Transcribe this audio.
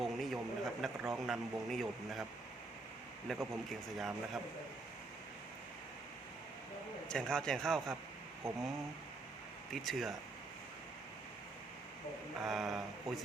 วงนิยมนะครับ นักร้องนำวงนิยมนะครับ แล้วก็ผมเก่งสยามนะครับ แจ้งข่าวแจ้งข่าวครับ ผม ติดเชื้อ โควิด